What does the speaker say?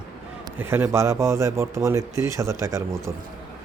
এখানে ভাড়া পাওয়া যায় বর্তমানে 30,000 টাকার মতন।